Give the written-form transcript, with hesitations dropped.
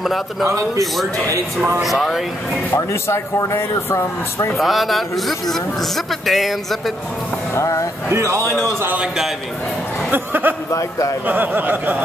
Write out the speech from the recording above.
Coming out the nose. I like to be at work till 8 tomorrow. Sorry. Our new site coordinator from Springfield. Not zip, zip, zip it, Dan. Zip it. All right. Dude, all I know is I like diving. You like diving. Oh my God.